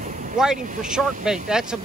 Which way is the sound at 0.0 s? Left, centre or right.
Right.